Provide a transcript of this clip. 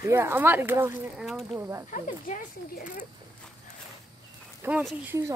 Yeah, I'm about to get on here and I'm gonna do a backflip. How did Jackson get hurt? Come on, take your shoes off.